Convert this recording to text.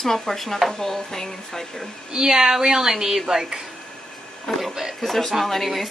Small portion of the whole thing inside here. Yeah, we only need like a little bit. Because they're small anyways.